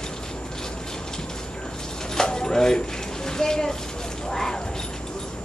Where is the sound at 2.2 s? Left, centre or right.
Centre.